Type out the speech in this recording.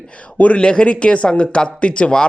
ഒരു ലഹരി കേസ് അങ്ങ് കത്തിച്ച്.